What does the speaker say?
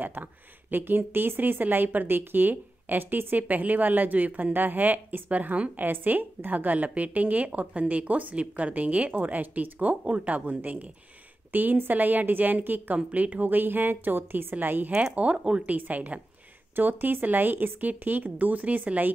था। लेकिन तीसरी सिलाई पर देखिए स्टिच से पहले वाला जो ये फंदा है इस पर हम ऐसे धागा लपेटेंगे और फंदे को स्लिप कर देंगे और स्टिच को उल्टा बुन देंगे। 3 सिलाइयाँ डिजाइन की कंप्लीट हो गई हैं। चौथी सिलाई है और उल्टी साइड है। चौथी सिलाई इसकी ठीक दूसरी सिलाई।